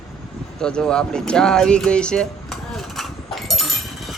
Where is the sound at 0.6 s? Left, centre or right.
Centre.